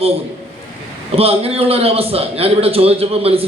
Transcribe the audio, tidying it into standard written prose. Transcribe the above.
പോകുന്നു. അപ്പോൾ അങ്ങനെയുള്ള ഒരവസ്ഥ ഞാനിവിടെ ചോദിച്ചപ്പോൾ മനസ്സിലായി.